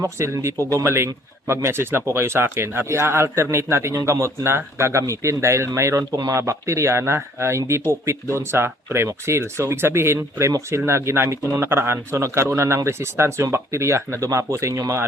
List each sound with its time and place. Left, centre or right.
0.0 s speech: right